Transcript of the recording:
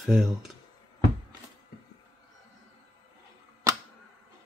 Failed.